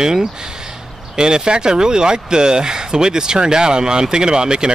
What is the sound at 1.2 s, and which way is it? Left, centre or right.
Speech, right.